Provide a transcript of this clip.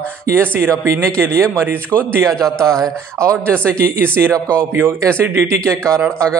ये सिरप पीने के लिए मरीज को दिया जाता है। और जैसे कि इस सिरप का उपयोग एसिडिटी के कारण अगर।